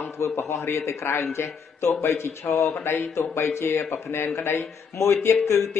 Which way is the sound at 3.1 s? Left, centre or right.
Left.